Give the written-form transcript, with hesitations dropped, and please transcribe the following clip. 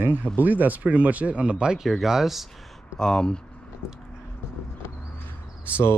I believe that's pretty much it on the bike here, guys. So